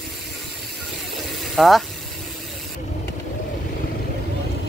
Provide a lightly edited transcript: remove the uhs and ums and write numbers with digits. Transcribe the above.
Ha?